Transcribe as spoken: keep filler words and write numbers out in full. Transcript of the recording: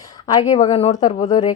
ಹಾಗೆ ಇವಾಗ ನೋಡ್ತಾ ಇರ್ಬೋದು.